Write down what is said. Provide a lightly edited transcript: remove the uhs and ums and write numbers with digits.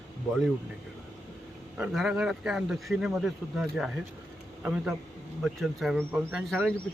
बॉलिवूडने केलं. तर घराघरात काय, आणि दक्षिणेमध्ये सुद्धा जे आहे अमिताभ बच्चन साहेबांपासून त्यांची सगळ्यांची.